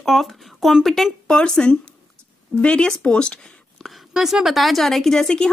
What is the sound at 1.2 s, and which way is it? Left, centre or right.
Speech, centre.